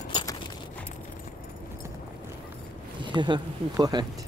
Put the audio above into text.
Yeah, what?